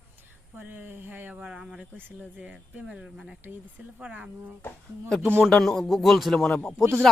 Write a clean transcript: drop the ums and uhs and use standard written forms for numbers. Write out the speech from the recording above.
পরে হ্যাঁ আবার আমারে কইছিল যে প্রেমের মানে একটা ই দিছিল, পরে আমিও একটু মনটা গোল ছিল, মানে প্রতিদিন।